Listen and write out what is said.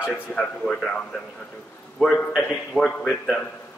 You have to work around them. You have to work with them.